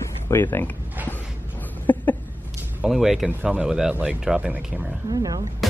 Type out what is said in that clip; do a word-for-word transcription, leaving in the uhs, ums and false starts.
What do you think? Only way I can film it without like dropping the camera. I know.